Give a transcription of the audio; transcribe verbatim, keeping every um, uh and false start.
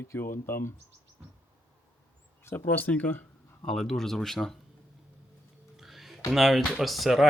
Вон там. Все простенько, але дуже зручно. І навіть ось це.